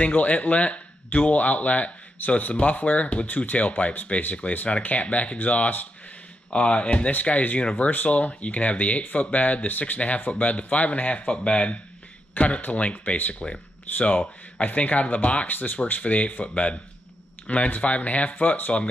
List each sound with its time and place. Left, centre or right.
0.0 s a man's voice: left
6.5 s speech: left
12.9 s speech: left
15.4 s speech: left